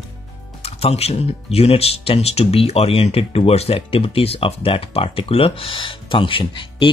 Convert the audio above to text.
Functional units tends to be oriented towards the activities of that particular function.